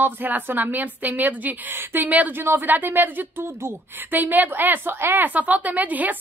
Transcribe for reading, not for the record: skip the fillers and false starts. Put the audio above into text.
Novos relacionamentos, tem medo de novidade, tem medo de tudo. Tem medo, só falta ter medo de